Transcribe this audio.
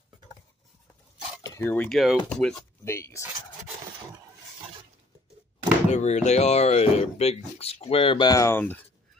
Here we go with these. Whatever they are, they're big square bound.